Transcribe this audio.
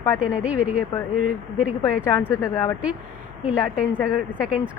చపాతీ అనేది విరిగిపోయే ఛాన్స్ ఉంటుంది కాబట్టి ఇలా 10 సెకండ్స్.